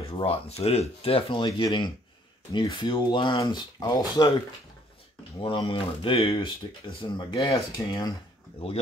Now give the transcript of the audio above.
Rotten. So it is definitely getting new fuel lines also. What I'm going to do is stick this in my gas can. It'll go.